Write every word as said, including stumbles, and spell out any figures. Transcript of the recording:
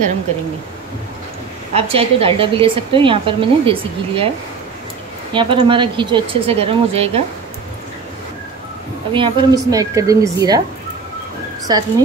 गर्म करेंगे। आप चाहे तो डालडा भी ले सकते हो, यहाँ पर मैंने देसी घी लिया है। यहाँ पर हमारा घी जो अच्छे से गर्म हो जाएगा। अब यहाँ पर हम इसमें ऐड कर देंगे ज़ीरा, साथ में।